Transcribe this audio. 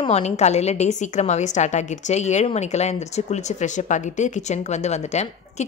Morning காலையில் டே சீக்கிரமாகவே start ஆகிருச்சு. 7 மணிக்கெல்லாம் எழுந்திரிச்சு குளிச்சு ஃப்ரெஷ்அப் ஆகிட்டு கிச்சனுக்கு வந்துட்டேன்.